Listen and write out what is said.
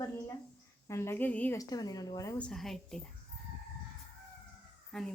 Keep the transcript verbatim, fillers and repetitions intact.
ಬರಲಿಲ್ಲ. ನನ್ನ ಲಗೇಜ್ ಈಗಷ್ಟೇ ಬಂದಿದೆ ನೋಡಿ, ಒಳಗೂ ಸಹ ಇಟ್ಟಿಲ್ಲ. ನಾನು.